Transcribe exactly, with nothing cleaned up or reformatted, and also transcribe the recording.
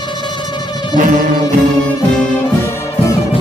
(no speech)